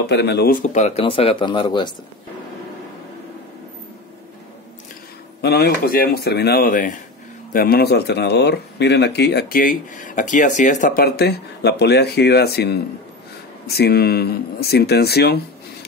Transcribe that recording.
Pero me lo busco para que no se haga tan largo este. Bueno amigos, pues ya hemos terminado de armar nuestro alternador. Miren aquí hacia esta parte la polea gira sin tensión.